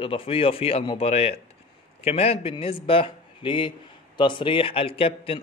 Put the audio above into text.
إضافية في المباريات. كمان بالنسبة لتصريح الكابتن.